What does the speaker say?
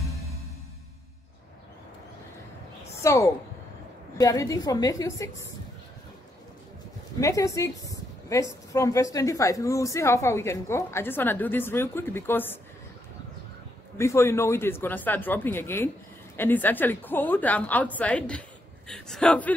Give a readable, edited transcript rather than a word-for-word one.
So, we are reading from Matthew 6. Matthew 6, from verse 25. We will see how far we can go. I just want to do this real quick because before you know it, it's going to start dropping again. And it's actually cold. I'm outside. So I'm feeling